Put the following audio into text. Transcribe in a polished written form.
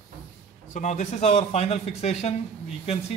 So now this is our final fixation. You can see